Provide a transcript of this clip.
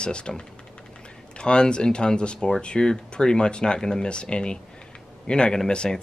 System. Tons and tons of sports. You're pretty much not going to miss any. You're not going to miss anything.